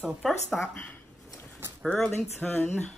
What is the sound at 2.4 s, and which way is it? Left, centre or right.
Speech, left.